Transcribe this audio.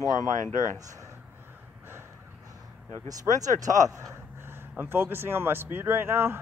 More on my endurance. You know, because sprints are tough. I'm focusing on my speed right now.